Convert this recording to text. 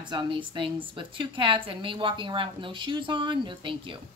On these things with two cats and me walking around with no shoes on, no thank you.